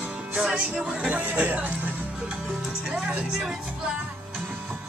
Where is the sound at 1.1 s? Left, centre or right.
Right.